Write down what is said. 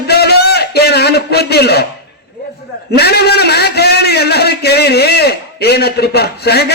ಏನ್ ಅನ್ಕೋತಿಲ್ಲೋ? ನನಗೊಂದು ಮಾತು ಹೇಳಿ, ಎಲ್ಲರೂ ಕೇಳಿರಿ. ಏನತ್ರಿಪ್ಪ? ಸಂಘ.